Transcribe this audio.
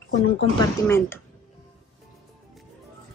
Con un compartimento.